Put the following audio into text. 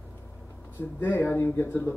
Today, I didn't even get to look.